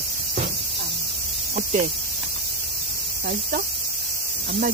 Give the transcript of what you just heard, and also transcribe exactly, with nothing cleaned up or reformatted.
어때? 맛있어? 안 맛?